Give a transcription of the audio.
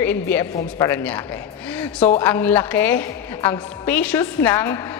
In BF Homes Parañaque. So, ang laki, ang spacious ng